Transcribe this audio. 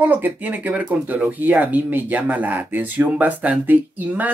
Todo lo que tiene que ver con teología a mí me llama la atención bastante y más.